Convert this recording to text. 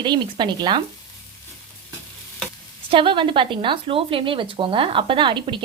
இதையும் மிக்ஸ் பண்ணிக்கலாம். ஸ்டவ்வை வந்து பார்த்தீங்கன்னா ஸ்லோ ஃப்ளேம்லேயே வச்சுக்கோங்க. அப்போ தான் அடி பிடிக்காம.